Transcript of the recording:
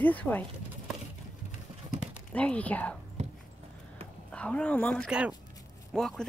This way. There you go. Hold on, Mama's got to walk with.